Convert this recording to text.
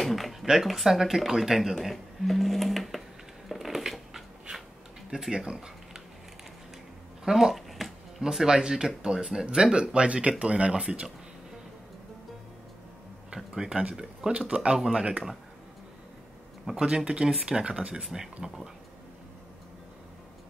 うん、外国産が結構痛いんだよね。で次はこの子。これものせ YG 血統ですね。全部 YG 血統になります。一応かっこいい感じで。これちょっと顎長いかな。まあ、個人的に好きな形ですね、この子は。